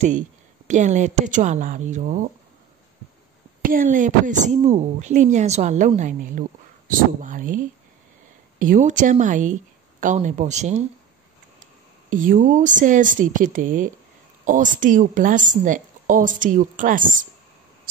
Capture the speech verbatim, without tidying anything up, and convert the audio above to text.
တွေပြန်လည်တက်ကြွလာပြီးတော့ ပြန်လည်ဖွဲ့စည်းမှုကိုလျင်မြန်စွာလုပ်နိုင်တယ်လို့ဆိုပါတယ်။အရိုးကျန်းမာရေးကောင်းတယ်ပေါ့ရှင်။အရိုး cells တွေဖြစ်တဲ့ osteoblast နဲ့ osteoclast။